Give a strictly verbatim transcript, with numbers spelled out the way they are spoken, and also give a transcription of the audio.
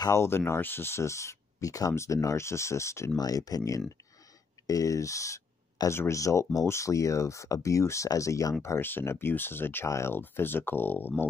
How the narcissist becomes the narcissist, in my opinion, is as a result mostly of abuse as a young person, abuse as a child, physical, emotional.